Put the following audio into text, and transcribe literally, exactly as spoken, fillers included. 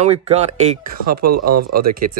And we've got a couple of other kits.